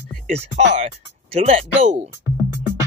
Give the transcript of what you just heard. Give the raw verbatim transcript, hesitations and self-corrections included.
It's hard to let go.